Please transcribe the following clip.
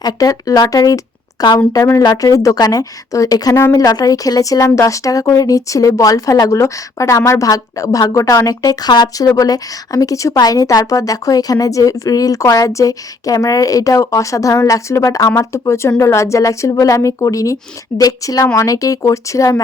একটা লটারির কাউন্টার, মানে লটারির দোকানে। তো এখানেও আমি লটারি খেলেছিলাম, 10 টাকা করে নিচ্ছিল বল ফেলাগুলো, বাট আমার ভাগ্যটা অনেকটাই খারাপ ছিল বলে আমি কিছু পাইনি। তারপর দেখো এখানে যে রিল করার যে ক্যামেরার, এটাও অসাধারণ লাগছিলো, বাট আমার তো প্রচণ্ড লজ্জা লাগছিলো বলে আমি করিনি। দেখছিলাম অনেকেই করছিল আর।